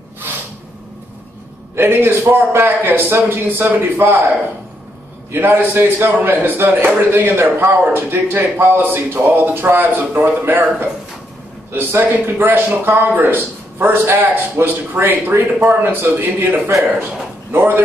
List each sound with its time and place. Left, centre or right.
1.8 s a man's voice: right
5.3 s a man's voice: right